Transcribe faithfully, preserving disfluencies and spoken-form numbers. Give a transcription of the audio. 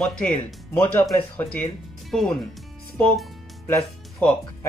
Motel, motor plus hotel, spoon, spoke plus fork.